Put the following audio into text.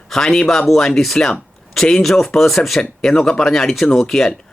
Hany Babu and Islam change of perception എന്നൊക്കെ പറഞ്ഞ് അടിച്ചു നോക്കിയാൽ.